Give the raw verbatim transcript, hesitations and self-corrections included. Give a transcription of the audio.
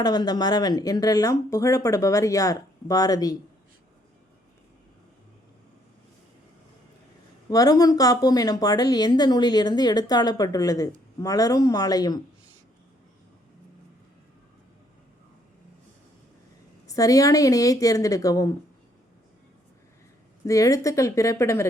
வந்த மறவன் என்றெல்லாம் புகழப்படுபவர் யார்? பாரதி. வருமுன் காப்போம் எனும் பாடல் எந்த நூலில் இருந்து எடுத்தாளப்பட்டுள்ளது? மலரும் மாலையும். சரியான இணையை தேர்ந்தெடுக்கவும். இந்த எழுத்துக்கள் பிறப்பிடம்.